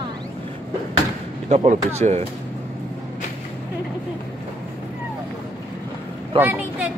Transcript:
I tappa lo piacere. Franco.